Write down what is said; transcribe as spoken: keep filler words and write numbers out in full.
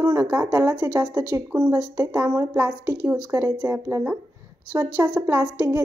करू नका, त्यालाच हे जास्त चिटकून बसते, त्यामुळे प्लास्टिक यूज करायचं आहे आपल्याला. स्वच्छ असं प्लास्टिक.